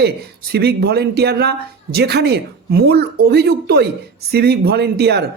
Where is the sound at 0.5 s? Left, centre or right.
Right.